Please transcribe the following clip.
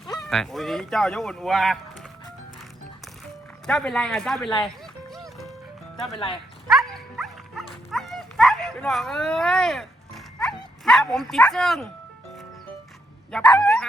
โอ้ยเจ้าเจ้าอุ่นอัว เจ้าเป็นไรอ่ะเจ้าเป็นไร เจ้าเป็นไร พี่น้องเอ้ย หมาผมติดเซิง อย่าไปหา